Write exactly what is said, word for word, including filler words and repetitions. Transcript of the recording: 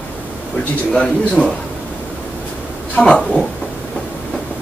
꼴찌 정가는 인성을 삼았고.